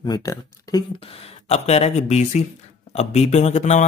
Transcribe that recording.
Metre, ठीक है। अब कह रहा है कि BC, अब B पे हमें कितना।